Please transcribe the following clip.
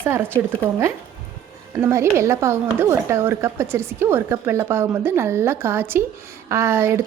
அரைச்சி எடுத்துக்கோங்க. அந்த மாதிரி வெள்ளைப்பாகம் வந்து ஒரு கப் பச்சரிசிக்கு ஒரு கப் வெள்ளைப்பாகம் வந்து நல்லா காய்ச்சி எடுத்து.